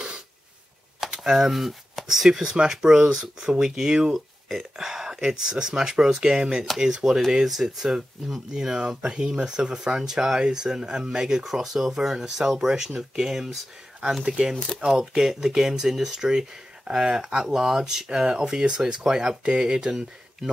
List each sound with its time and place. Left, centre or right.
1.1 s a sound: centre
2.0 s speech: centre
4.1 s a sound: centre
4.7 s speech: centre
7.1 s speech: centre
14.2 s speech: right